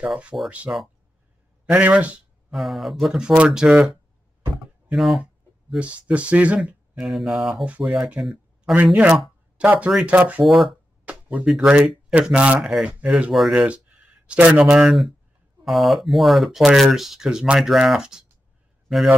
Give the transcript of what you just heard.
Out for. So, anyways, looking forward to, you know, this season, and hopefully I can. I mean, you know, top 3, top 4 would be great. If not, hey, it is what it is. Starting to learn more of the players because my draft, maybe I'll